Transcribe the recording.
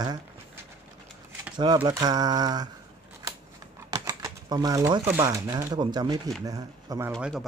ฮะ สำหรับราคา ประมาณ100กว่าบาทนะฮะถ้าผมจำไม่ผิดนะฮะประมาณ100กว่าบาท